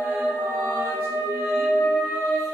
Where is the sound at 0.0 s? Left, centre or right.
Right.